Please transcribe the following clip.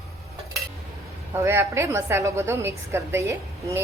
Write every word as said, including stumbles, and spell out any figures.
હવે આપણે મસાલો બધો મિક્સ કરી દઈએ.